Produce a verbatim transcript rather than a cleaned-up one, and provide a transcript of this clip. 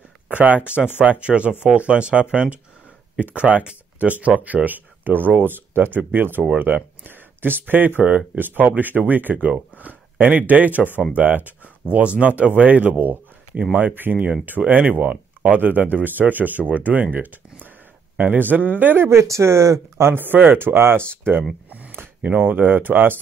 Cracks and fractures and fault lines happened. It cracked the structures, the roads that we built over them. This paper is published a week ago. Any data from that was not available, in my opinion, to anyone other than the researchers who were doing it. And it's a little bit uh, unfair to ask them, you know, uh, to ask